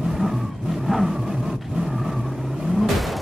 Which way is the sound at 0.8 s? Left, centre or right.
Centre.